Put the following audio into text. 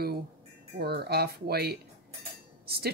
Or off-white stitch.